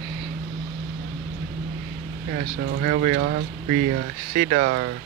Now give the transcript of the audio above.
Yeah, so here we are. We see the